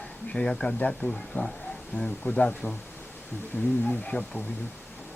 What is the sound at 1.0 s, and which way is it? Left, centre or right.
Speech, left.